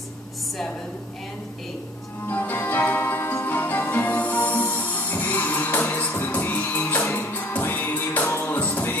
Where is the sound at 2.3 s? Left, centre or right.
Left.